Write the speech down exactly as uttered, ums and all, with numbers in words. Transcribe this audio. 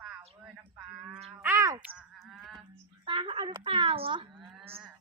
อ้าว ปลาเขาเอาหรือเปล่าเหรอ